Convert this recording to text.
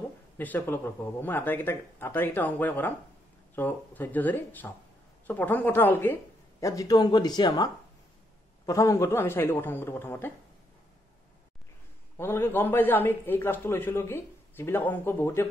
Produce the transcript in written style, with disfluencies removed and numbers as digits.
নিশ্চয় ফলপ্ৰসূ হ'ব। মই আটাইকেইটা অংকই কৰাম, চ' ধৈৰ্য ধৰি চাওক। চ' প্ৰথম কথা হ'ল কি, ইয়াত যিটো অংক দিছে আমাক, প্ৰথম অংকটো আমি চাইলোঁ। প্ৰথম অংকটো প্ৰথমতে আপোনালোকে গম পায় যে আমি এই ক্লাছটো লৈছিলোঁ কি, যিবিলাক অংক বহুতে।